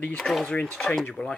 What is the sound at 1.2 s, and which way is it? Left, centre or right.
Speech, centre.